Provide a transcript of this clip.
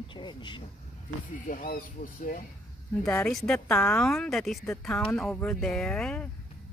Church. This is the house for sale. That is the town. That is the town over there.